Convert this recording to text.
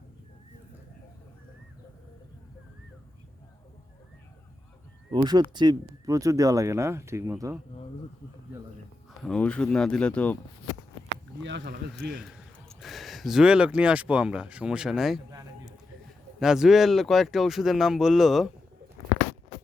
ওষুধ প্রচুর দেওয়া লাগে না ঠিক মতো? ওষুধ না দিলে তো। জুয়েলক নিয়ে আসবো আমরা, সমস্যা নাই। না, জুয়েল কয়েকটা ওষুধের নাম বললো।